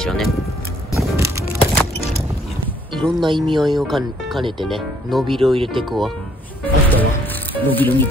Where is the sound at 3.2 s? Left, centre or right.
Centre.